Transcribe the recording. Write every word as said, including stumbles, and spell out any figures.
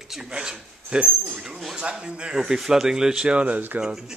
Could you imagine? Yeah. Oh, we don't know what's happening there. We'll be flooding Luciano's garden.